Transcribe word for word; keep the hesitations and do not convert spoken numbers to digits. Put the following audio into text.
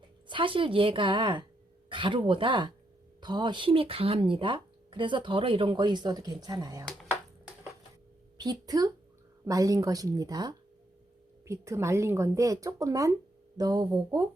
사실 얘가 가루보다 더 힘이 강합니다. 그래서 더러 이런 거 있어도 괜찮아요. 비트 말린 것입니다. 비트 말린 건데 조금만 넣어보고.